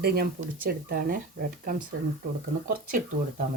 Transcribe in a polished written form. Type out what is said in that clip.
ഞാൻ പൊടിച്ചെടുത്താണ് bread crumbs ഇട്ട് കൊടുക്കുന്നത്. കുറച്ചിട്ട് കൊടുത്താൽ മതി.